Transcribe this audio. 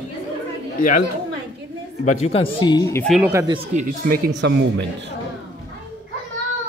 Yeah. Oh my goodness. But you can see, if you look at the skin, it's making some movement.